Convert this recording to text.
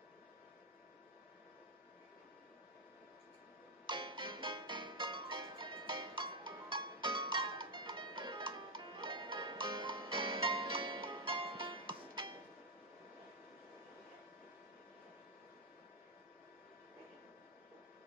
(no speech)